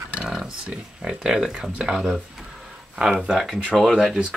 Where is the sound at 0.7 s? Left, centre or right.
Centre.